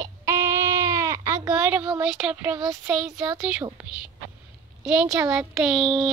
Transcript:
Agora eu vou mostrar pra vocês outras roupas. Gente, ela tem.